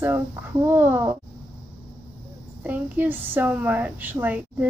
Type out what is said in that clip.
So cool. Thank you so much. Like,